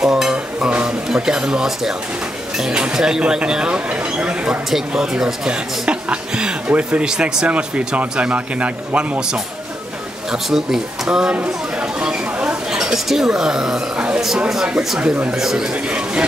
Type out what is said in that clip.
Or Gavin Rossdale. And I'll tell you right now, I'll take both of those cats. We're finished. Thanks so much for your time today, Mark. And one more song. Absolutely. Let's do, let's see, what's a good one to see?